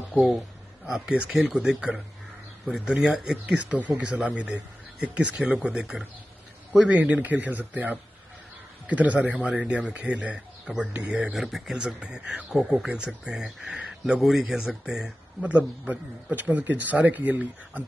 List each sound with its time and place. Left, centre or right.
0.1 s a man's voice: centre
11.3 s a man's voice: centre
15.4 s a man's voice: right